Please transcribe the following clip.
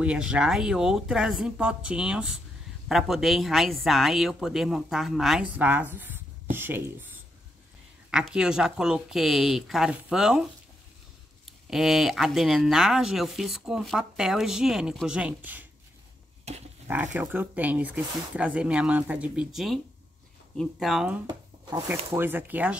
Já e outras em potinhos para poder enraizar e eu poder montar mais vasos cheios. Aqui eu já coloquei carvão. A drenagem eu fiz com papel higiênico, gente. Tá? Que é o que eu tenho. Esqueci de trazer minha manta de bidim. Então, qualquer coisa aqui